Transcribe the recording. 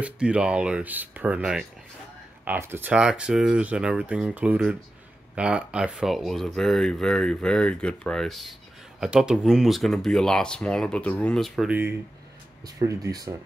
$50 per night after taxes and everything included. That I felt was a very, very, very good price. I thought the room was going to be a lot smaller, but the room is pretty decent.